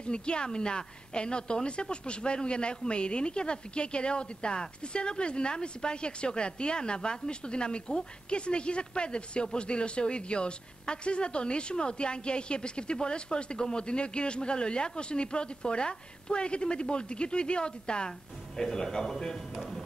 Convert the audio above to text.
Εθνική άμυνα, ενώ τόνισε πως προσφέρουν για να έχουμε ειρήνη και εδαφική ακεραιότητα. Στις ένοπλες δυνάμεις υπάρχει αξιοκρατία, αναβάθμιση του δυναμικού και συνεχής εκπαίδευση, όπως δήλωσε ο ίδιος. Αξίζει να τονίσουμε ότι αν και έχει επισκεφτεί πολλές φορές την Κομοτηνή, ο κύριος Μιχαλολιάκος είναι η πρώτη φορά που έρχεται με την πολιτική του ιδιότητα. Θα ήθελα κάποτε να έχουμε